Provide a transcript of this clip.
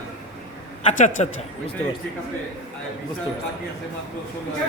আচ্ছা আচ্ছা আচ্ছা, বুঝতে পারছি, বুঝতে পারছি। বাকি আছে মাত্র 16।